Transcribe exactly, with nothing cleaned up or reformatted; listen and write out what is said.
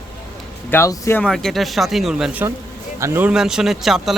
গাউসিয়া মার্কেটের সাথেই নূর ম্যানশন, আর নূর ম্যানশনের চারতলা।